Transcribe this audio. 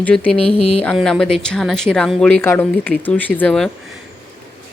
ज्योतीने ही अंगणामध्ये छान अशी रांगोळी काढून घेतली तुळशीजवळ.